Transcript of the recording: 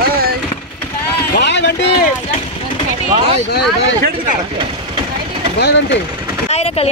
Bye Bunty. Bye bye bye bye Bunty.